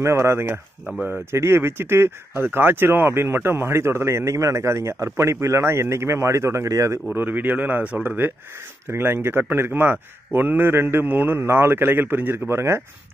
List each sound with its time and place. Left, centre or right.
0.0 s speech: right
7.2 s a man's voice: right